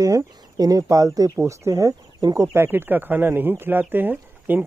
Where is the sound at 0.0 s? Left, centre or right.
Right.